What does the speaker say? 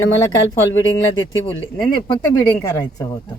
मला काल फॉल बिडिंगला देते बोलले. नाही नाही, फक्त बिडिंग करायचं होतं.